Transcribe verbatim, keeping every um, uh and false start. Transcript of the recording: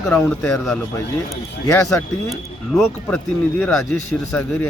Ground तयार झालं पाहिजे. यासाठी लोकप्रतिनिधी राजेश क्षीरसागर.